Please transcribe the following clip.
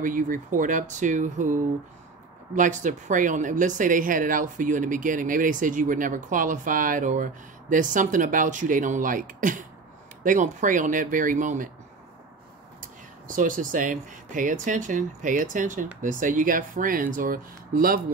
You report up to who likes to prey on them. Let's say they had it out for you in the beginning. Maybe they said you were never qualified, or there's something about you they don't like. They're going to prey on that very moment. So it's the same. Pay attention. Pay attention. Let's say you got friends or loved